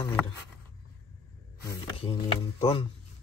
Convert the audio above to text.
Mira, el quinientón.